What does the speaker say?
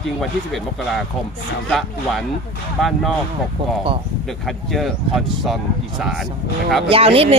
จริงวันที่ 11 มกราคมสวรรค์บ้านนอกกกอก The Culture ออนซอนอีสานนะครับ ยาวนิดนึง.